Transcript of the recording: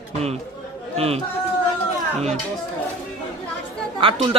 হুম হুম হুম আর তুলতে।